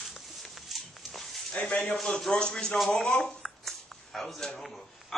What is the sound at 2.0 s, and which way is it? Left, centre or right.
Speech, centre.